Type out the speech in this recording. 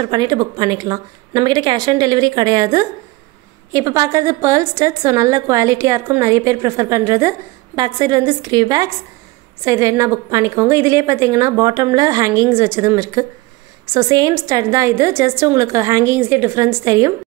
பண்ணிவிட்டு புக் பண்ணிக்கலாம். நம்மக்கிட்ட cash on delivery கிடையாது. இப்போ பார்க்குறது pearl stud. So நல்ல குவாலிட்டியாக இருக்கும், நிறைய பேர் ப்ரிஃபர் பண்ணுறது. பேக் சைடு வந்து screw packs. So இது வேணால் புக் பண்ணிக்கோங்க. இதுலேயே பார்த்தீங்கன்னா பாட்டமில் ஹேங்கிங்ஸ் வச்சதும் இருக்குது. So same stud தான் இது, ஜஸ்ட் உங்களுக்கு ஹேங்கிங்ஸ்லேயே டிஃப்ரென்ஸ் தெரியும்.